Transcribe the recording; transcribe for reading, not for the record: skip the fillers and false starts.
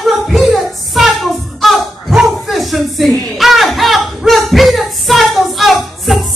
Repeated cycles of proficiency. I have repeated cycles of success.